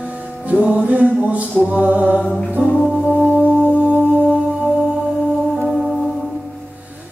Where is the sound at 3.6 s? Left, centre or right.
Right.